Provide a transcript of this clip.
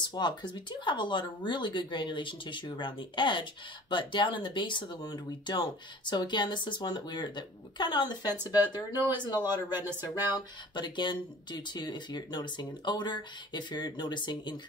Swab, because we do have a lot of really good granulation tissue around the edge, but down in the base of the wound we don't. So again, this is one that we're kind of on the fence about. There isn't a lot of redness around, but again, due to if you're noticing an odor, if you're noticing increased